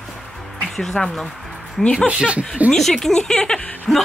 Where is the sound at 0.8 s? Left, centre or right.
Centre.